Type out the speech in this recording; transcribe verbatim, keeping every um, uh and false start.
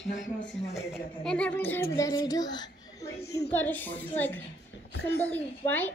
And every time that I do, you gotta like somebody right.